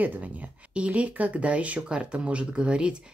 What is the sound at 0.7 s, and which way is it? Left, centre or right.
Speech, right.